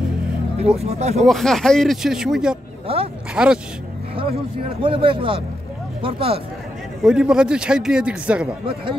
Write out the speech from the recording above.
واخا حيرت شوية. ها؟ حرش. حرش ولا ولا بيقلب فرطاس. ولي ما غاديش تحيد لي هذيك الزغبه. ما تحيد.